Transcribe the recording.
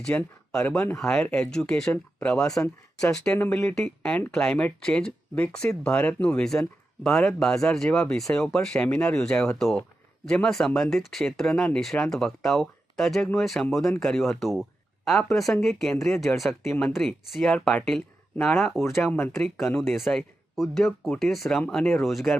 Urban higher education, પ્રવાસન, sustainability and climate change, વિકસિત ભારતનું વિઝન, ભારત બાઝાર જેવા વિષયો પર સેમિનાર યોજાયો હતો, જેમાં સંબંધિત ક્ષેત્રના નિષ્ણાંત વક્તાઓ, તજજ્ઞોએ સંબોધન કર્યું હતું. આ પ્રસંગે કેન્દ્રીય જળશક્તિ મંત્રી સીઆર પાટીલ, નાણાં ઉર્જા મંત્રી કનુ દેસાઈ, ઉદ્યોગ, કુટીર, શ્રમ અને રોજગાર.